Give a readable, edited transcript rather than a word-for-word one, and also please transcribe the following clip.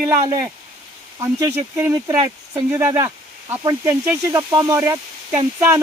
आलोय. आमचे शेतकरी मित्र आहेत संजय दादा, आपण त्यांच्याशी गप्पा मारूयात, त्यांचा.